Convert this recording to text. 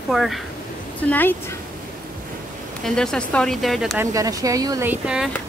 For tonight. And there's a story there that I'm gonna share you later.